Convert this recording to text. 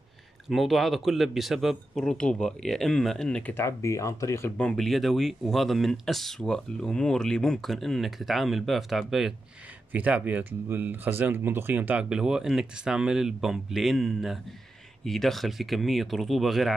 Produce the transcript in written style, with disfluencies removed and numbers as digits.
الموضوع هذا كله بسبب الرطوبة، يا إما أنك تعبي عن طريق ال pump اليدوي، وهذا من أسوأ الأمور اللي ممكن أنك تتعامل بها في تعبئة الخزان البندقية متاعك بالهواء، أنك تستعمل ال pump، لأنه يدخل في كمية رطوبة غير.